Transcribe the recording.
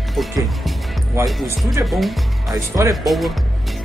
Porque o estúdio é bom, a história é boa.